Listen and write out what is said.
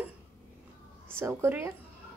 सर्व करूया.